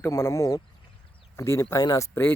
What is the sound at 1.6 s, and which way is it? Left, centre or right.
Speech, left.